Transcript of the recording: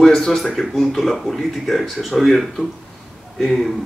Muestra hasta qué punto la política de acceso abierto